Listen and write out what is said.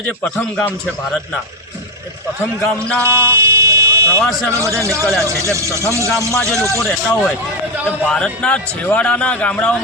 જે પ્રથમ ગામ છે ભારતના, એ પ્રથમ ગામના પ્રવાસે અમે બધા નીકળ્યા છે. એટલે પ્રથમ ગામમાં જે લોકો રહેતા હોય, એ ભારતના છેવાડાના ગામડાઓમાં.